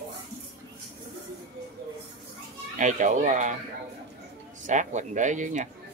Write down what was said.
Ngay chỗ sát hoành đế dưới nha.